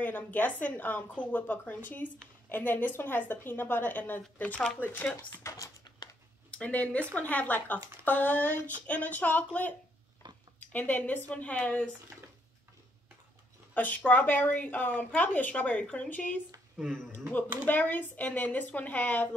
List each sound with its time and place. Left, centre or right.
0.0 s a woman's voice: left
4.7 s a woman's voice: left
5.1 s speech: left
6.5 s speech: left
13.7 s speech: left
17.6 s speech: left